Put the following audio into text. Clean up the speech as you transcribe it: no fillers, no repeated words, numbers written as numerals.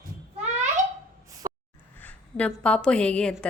ನಮ್ಮ ಪಾಪು ಹೇಗೆ ಅಂತ.